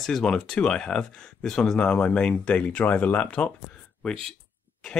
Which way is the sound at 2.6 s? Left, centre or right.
Left.